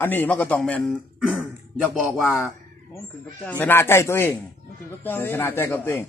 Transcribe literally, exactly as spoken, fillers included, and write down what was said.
อันนี้มันก็ต้องแม่น อยากบอกว่า มันขึ้นกับเจ้า ชนะใจตัวเอง มันขึ้นกับเจ้า ชนะใจกับตัวเอง.